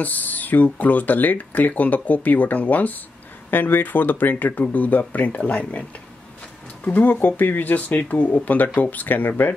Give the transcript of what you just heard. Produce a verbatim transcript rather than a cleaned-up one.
Once you close the lid, click on the copy button once and wait for the printer to do the print alignment. To do a copy, we just need to open the top scanner bed.